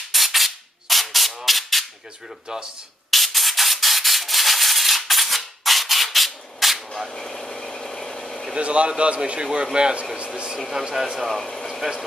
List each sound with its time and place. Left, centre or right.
0.1 s a sound: centre
3.1 s rub: centre
7.1 s vehicle: centre
8.5 s a man's voice: right
10.1 s a sound: right
10.7 s speech: centre